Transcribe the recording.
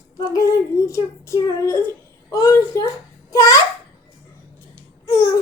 Bakalım çok seviyoruz. Olursa sen.